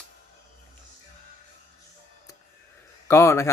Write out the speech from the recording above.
ก็นะครับ